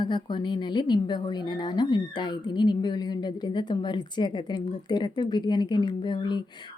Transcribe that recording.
ಆಗ ಕೊನೆಯಲ್ಲಿ ನಿಂಬೆ ಹುಳಿನ ನಾನು ಹಿಂಡ್ತಾ ಇದ್ದೀನಿ. ನಿಂಬೆ ಹುಳಿ ಹಿಂಡೋದ್ರಿಂದ ತುಂಬ ರುಚಿಯಾಗುತ್ತೆ, ನಿಮ್ಗೆ ಗೊತ್ತಿರುತ್ತೆ ಬಿರಿಯಾನಿಗೆ ನಿಂಬೆ ಹುಳಿ.